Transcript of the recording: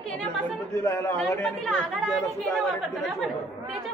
केण्यापासून गणपतीला आघाडा आणि केणं वापरतो ना आपण. त्याच्या.